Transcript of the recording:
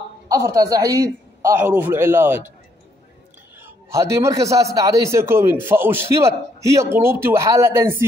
Afartaas waxay yihiin xuruufulcilaa. Haddii marka saas dhacday se koobin, fa ushribat hiya quluubtii waxaa la dhansiiyey.